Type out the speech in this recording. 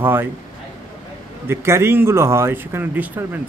হয়, যে ক্যারিংগুলো হয়, সেখানে ডিস্টারবেন্স।